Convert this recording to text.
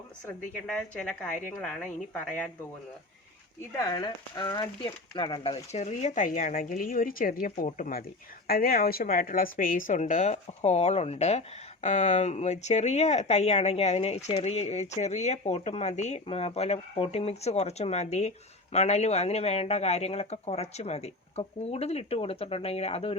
ശ്രദ്ധിക്കേണ്ട ചില കാര്യങ്ങളാണ് ഇനി പറയാൻ പോകുന്നത്. ഇതാണ് ആദ്യം നടേണ്ടത്. ചെറിയ തൈയാണെങ്കിൽ ഈ ഒരു ചെറിയ പോട്ട് മതി. അതിന് ആവശ്യമായിട്ടുള്ള സ്പേസ് ഉണ്ട്, ഹോളുണ്ട്. ചെറിയ തൈയാണെങ്കിൽ അതിന് ചെറിയ ചെറിയ പോട്ട് മതി. അതുപോലെ പോട്ടി മിക്സ് കുറച്ച് മതി. മണലും അതിന് വേണ്ട കാര്യങ്ങളൊക്കെ കുറച്ച് മതി. ഒക്കെ കൂടുതലിട്ട് കൊടുത്തിട്ടുണ്ടെങ്കിൽ അതൊരു